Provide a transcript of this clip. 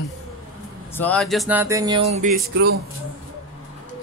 So adjust natin yung B-screw.